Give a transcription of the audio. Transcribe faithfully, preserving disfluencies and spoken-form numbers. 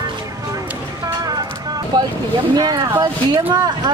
បើក្រៀម ញ៉ាបើក្រៀម។